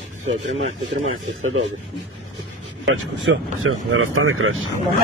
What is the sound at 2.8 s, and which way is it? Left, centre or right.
Speech, right.